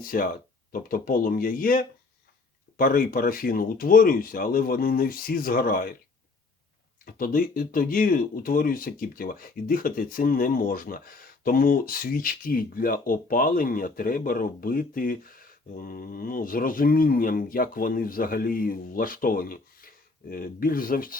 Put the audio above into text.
Тобто полум'я є, пари парафіну утворюються, але вони не всі згорають. Тоді утворюється кіптява, і дихати цим не можна. Тому свічки для опалення треба робити, ну, з розумінням, як вони взагалі влаштовані. Більш за